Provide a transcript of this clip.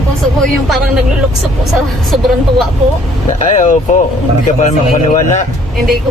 Puso ko yung parang naglulukso po sa sobrang tuwa po. Ay, oo po. Hindi ka pa makapaniwala. Hindi ko.